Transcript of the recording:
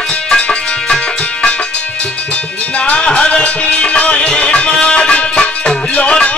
नाहर दीनो मार। लौट।